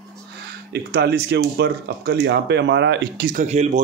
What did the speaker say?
41 के ऊपर। अब कल यहाँ पे हमारा 21 का खेल बहुत।